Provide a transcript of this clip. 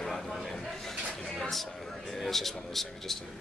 And you know, it's just one of those things, just a